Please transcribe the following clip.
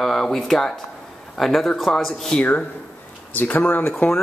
We've got another closet here. As we come around the corner,